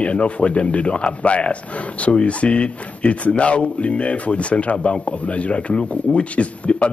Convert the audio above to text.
Enough for them, they don't have buyers. So you see, it's now remain for the Central Bank of Nigeria to look which is the